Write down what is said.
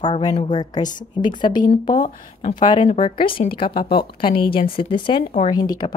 Foreign workers. Ibig sabihin po ng foreign workers, hindi ka pa po Canadian citizen or hindi ka pa